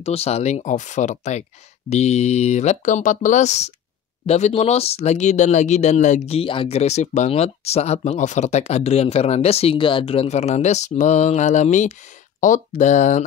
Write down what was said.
Itu saling overtake. Di lap ke-14 David Munoz lagi dan lagi dan lagi agresif banget saat mengovertake Adrian Fernandez hingga Adrian Fernandez mengalami out dan